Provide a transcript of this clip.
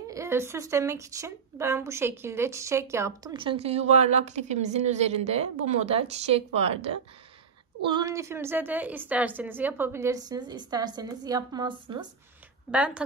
Süslemek için ben bu şekilde çiçek yaptım. Çünkü yuvarlak lifimizin üzerinde bu model çiçek vardı. Uzun lifimize de isterseniz yapabilirsiniz, isterseniz yapmazsınız. Ben